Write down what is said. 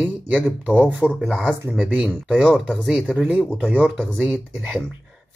يجب توافر العزل ما بين تيار تغذية ال relay وتيار تغذية الحمل.